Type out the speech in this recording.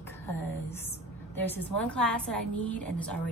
Because there's this one class that I need and it's already